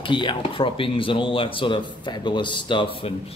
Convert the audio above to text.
Outcroppings and all that sort of fabulous stuff. And